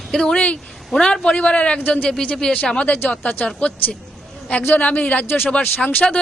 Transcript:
কিন্তু উনি ওনার পরিবারের একজন যে বিজেপি এসে আমাদের যে অত্যাচার করছে, একজন আমি রাজ্যসভার সাংসদ।